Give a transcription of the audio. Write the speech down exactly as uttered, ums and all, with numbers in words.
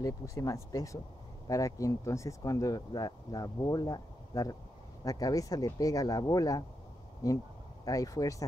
Le puse más peso para que entonces cuando la, la bola, la, la cabeza le pega a la bola, hay fuerza.